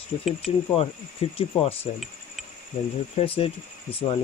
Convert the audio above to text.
To 50%. Then refresh it. This one.